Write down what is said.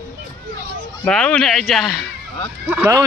Baru nak ajar. Baru.